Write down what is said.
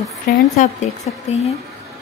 Friends, आप देख सकते हैं।